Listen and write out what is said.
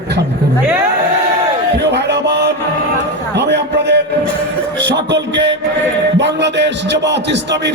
খান করুন। প্রিয় ভাইরা আমার, আমি আপনাদের সকলকে বাংলাদেশ জামায়াতে ইসলামীর।